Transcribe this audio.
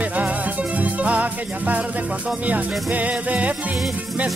Aquella tarde cuando me alejé de ti, me